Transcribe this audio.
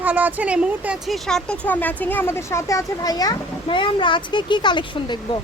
ভালো আছেন। এই মুহূর্তে আছি সার্থ ছোঁয়া ম্যাচিংয়ে, আমাদের সাথে আছে ভাইয়া। ভাইয়া, আমরা আজকে কি কালেকশন দেখব?